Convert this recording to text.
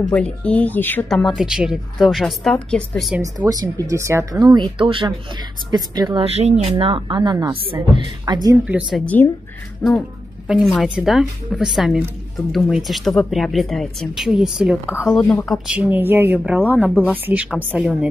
Рубль. И еще томаты черри, тоже остатки 178,50. Ну и тоже спецпредложение на ананасы. 1 плюс 1. Ну, понимаете, да? Вы сами тут думаете, что вы приобретаете. Еще есть селедка холодного копчения. Я ее брала, она была слишком соленая.